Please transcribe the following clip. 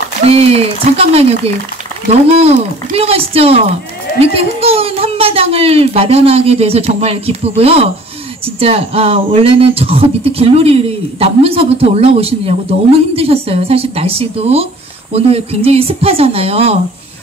네, 잠깐만 여기 너무 훌륭하시죠? 이렇게 흥거운 한마당을 마련하게 돼서 정말 기쁘고요. 진짜 원래는 저 밑에 길놀이 남문서부터 올라오시느냐고 너무 힘드셨어요. 사실 날씨도 오늘 굉장히 습하잖아요.